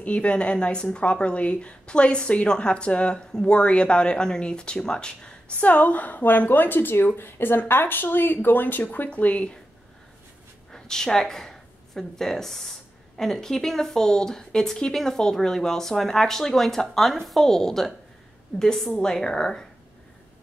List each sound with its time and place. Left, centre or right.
0.0 s a woman's voice: left
5.7 s speech: left
10.7 s a woman's voice: centre